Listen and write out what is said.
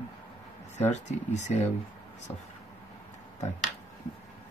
30 يساوي 0. طيب.